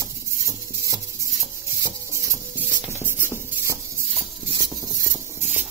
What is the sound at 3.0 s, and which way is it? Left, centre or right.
Shuffle, right.